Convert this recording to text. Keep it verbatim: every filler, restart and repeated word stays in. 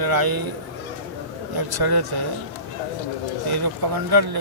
लड़ाई जब छेड़े थे तो ये लोग कमंडल।